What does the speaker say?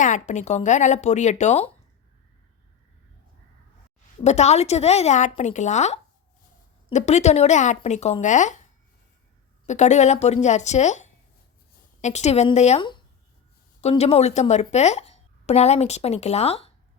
Add பண்ணிக்கோங்க. நல்லா பொரியட்டும். இப்போ தாளித்ததை இதை ஆட் பண்ணிக்கலாம். இந்த புளித்தண்ணியோடு ஆட் பண்ணிக்கோங்க. இப்போ கடுகெல்லாம் பொரிஞ்சாச்சு. நெக்ஸ்ட்டு வெந்தயம், கொஞ்சமாக உளுத்தம் பருப்பு. இப்போ நல்லா மிக்ஸ் பண்ணிக்கலாம்.